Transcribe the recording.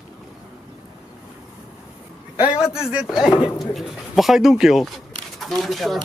Hey, wat is dit? Hey. Wat ga je doen, kill?